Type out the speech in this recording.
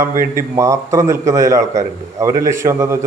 വേണ്ടി മാത്രം നിൽക്കുന്ന ചില ആൾക്കാരുണ്ട്. അവരുടെ ലക്ഷ്യം എന്താണെന്ന് വെച്ചാൽ.